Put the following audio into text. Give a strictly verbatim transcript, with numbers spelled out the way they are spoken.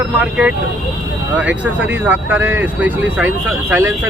Market accessories ಹಾಕ್ತಾರೆ, especially silencer.